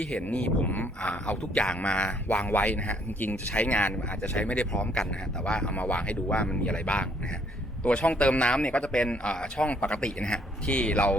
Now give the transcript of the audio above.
ที่เห็นนี่ผมเอาทุกอย่างมาวางไว้นะฮะจริงๆจะใช้งานอาจจะใช้ไม่ได้พร้อมกันนะฮะแต่ว่าเอามาวางให้ดูว่ามันมีอะไรบ้างนะฮะตัวช่องเติมน้ำเนี่ยก็จะเป็นช่องปกตินะฮะที่เรา